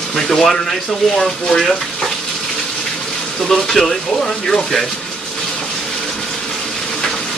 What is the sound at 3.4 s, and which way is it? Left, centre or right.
Speech, centre.